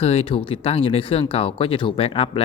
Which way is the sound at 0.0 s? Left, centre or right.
Left.